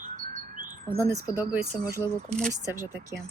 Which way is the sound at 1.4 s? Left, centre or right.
Centre.